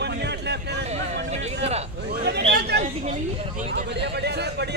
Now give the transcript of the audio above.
1 minute left है।